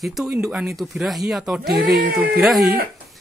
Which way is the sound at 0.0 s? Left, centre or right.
Centre.